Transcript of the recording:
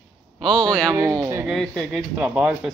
Oi, amor. Cheguei do trabalho.